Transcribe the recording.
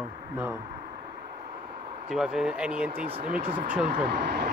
No. Do you have any indecent images of children?